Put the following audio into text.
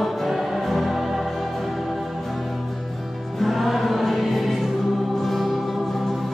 Drága Jézus!